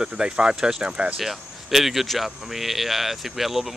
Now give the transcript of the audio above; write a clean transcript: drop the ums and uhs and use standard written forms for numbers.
Today, 5 touchdown passes. Yeah, they did a good job. I mean, I think we had a little bit